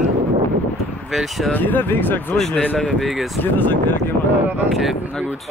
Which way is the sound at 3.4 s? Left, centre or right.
Left.